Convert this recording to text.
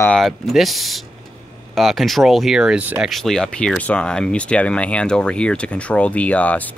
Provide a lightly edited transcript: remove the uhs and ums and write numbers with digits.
This control here is actually up here, so I'm used to having my hands over here to control the